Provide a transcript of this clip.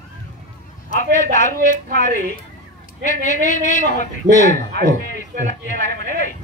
අපේ දරුවෙක් හරි මේ මොහොතේ මේ හරි මේ ඉස්සෙල්ලා කියලා එහෙම නෙවෙයි.